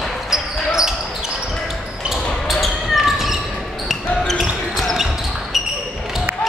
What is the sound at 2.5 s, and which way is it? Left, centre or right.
Basketball bounce, centre.